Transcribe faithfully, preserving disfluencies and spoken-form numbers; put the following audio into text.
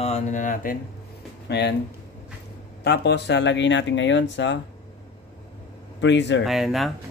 Ano na natin. Ayan. Tapos, lalagay natin ngayon sa freezer. Ayan na.